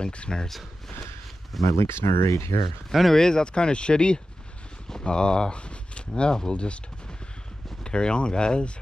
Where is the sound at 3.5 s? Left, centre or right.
Left.